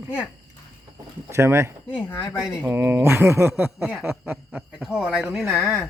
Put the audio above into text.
เนี่ย ใช่ไหม นี่หายไปนี่ โอ้ เนี่ยไอ้ท่ออะไรตรงนี้นะ